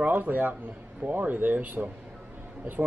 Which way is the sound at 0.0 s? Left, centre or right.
Right.